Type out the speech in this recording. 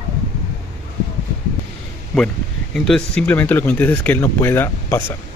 Bueno, entonces simplemente lo que me interesa es que él no pueda pasar.